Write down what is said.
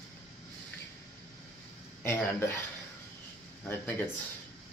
And I think it's